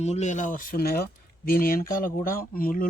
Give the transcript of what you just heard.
ముళ్ళు ఎలా వస్తున్నాయో దీని వెనకాల కూడా ముళ్ళు.